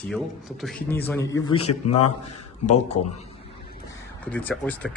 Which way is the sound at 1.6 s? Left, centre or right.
Centre.